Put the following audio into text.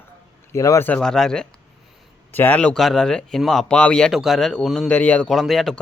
இளவரசர் வர்றாரு, சேரில் உட்கார்றாரு, என்னமோ அப்பாவியாட்டு உட்கார்றாரு, ஒன்றும் தெரியாத குழந்தையாட்டு.